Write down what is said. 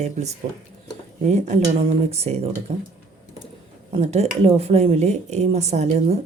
Table spoon. ഇനി നല്ലോണം ഒന്ന് മിക്സ് ചെയ്ത് കൊടുക്കാം. എന്നിട്ട് ലോ ഫ്ലെയിമിൽ ഈ മസാല ഒന്ന്